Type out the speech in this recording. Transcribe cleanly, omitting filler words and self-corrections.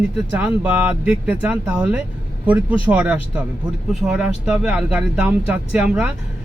নিতে চান বা দেখতে চান তাহলে ফরিদপুর শহরে আসতে হবে, ফরিদপুর শহরে আসতে হবে। আর গাড়ির দাম চাচ্ছি আমরা